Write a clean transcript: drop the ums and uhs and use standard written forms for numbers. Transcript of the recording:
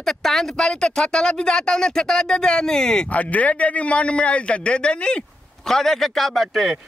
तो तांद पाली तो थतला भी दाता ने थतला दे देनी। आ दे देनी, मन में आइल त दे देनी, करे के का बाटे।